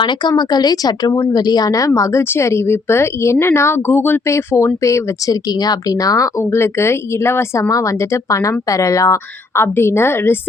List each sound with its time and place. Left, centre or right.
0.1 s speech: left
2.3 s speech: left
4.3 s speech: left
6.4 s speech: left
7.7 s speech: left